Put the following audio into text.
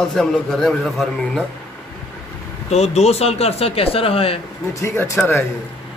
से हम लोग कर रहे हैं बछड़ा फार्मिंग ना। तो 2 साल का अरसा कैसा रहा है? नहीं, ठीक है, अच्छा रहा है ये।